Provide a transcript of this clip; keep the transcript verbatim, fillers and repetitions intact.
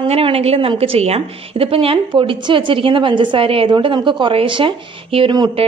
അങ്ങനെ വേണമെങ്കിലും നമുക്ക് ചെയ്യാം. ഇതിപ്പോൾ ഞാൻ പൊടിച്ച് വെച്ചിരിക്കുന്ന പഞ്ചസാര ആയതുകൊണ്ട് നമുക്ക് കുറേശ്ശെ ഈ ഒരു മുട്ട.